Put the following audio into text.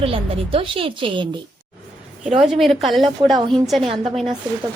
మిత్రులందరితో share చేయండి. ఈరోజు మీరు కలలో కూడా ఊహించని అందమైన స్త్రీతో.